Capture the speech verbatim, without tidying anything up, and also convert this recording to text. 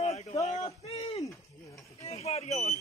एक दो तीन, एक बार और।